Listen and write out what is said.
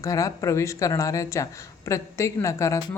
घरात प्रवेश करणाऱ्याच्या प्रत्येक नकारात्मक.